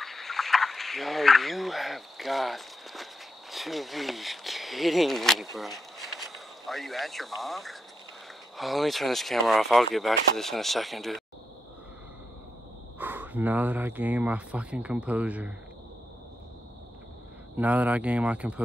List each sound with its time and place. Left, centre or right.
0.0 s speech: centre
13.0 s speech: centre
17.6 s speech: centre